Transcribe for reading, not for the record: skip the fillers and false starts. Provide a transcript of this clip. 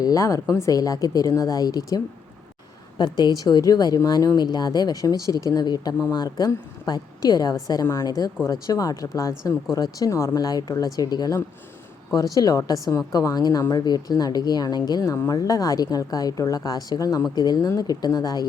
എല്ലാവർക്കും സെയിലാക്കി തരുന്നതായിരിക്കും. പ്രത്യേകിച്ച് ഒരു വരുമാനവുമില്ലാതെ വിഷമിച്ചിരിക്കുന്ന വീട്ടമ്മമാർക്ക് പറ്റിയൊരവസരമാണിത്. കുറച്ച് വാട്ടർ പ്ലാന്റ്സും കുറച്ച് നോർമലായിട്ടുള്ള ചെടികളും കുറച്ച് ലോട്ടസും ഒക്കെ വാങ്ങി നമ്മൾ വീട്ടിൽ നടുകയാണെങ്കിൽ നമ്മളുടെ കാര്യങ്ങൾക്കായിട്ടുള്ള കാശുകൾ നമുക്കിതിൽ നിന്ന് കിട്ടുന്നതായിരിക്കും.